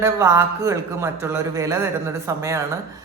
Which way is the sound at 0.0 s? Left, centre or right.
Centre.